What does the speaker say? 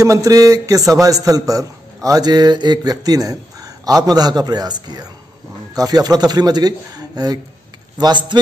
मुख्यमंत्री के सभा स्थल पर आज एक व्यक्ति ने आत्मदाह का प्रयास किया, काफ़ी अफरा तफरी मच गई। वास्तविक।